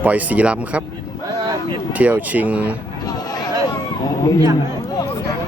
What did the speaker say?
ปล่อยสีลำครับ เที่ยวชิง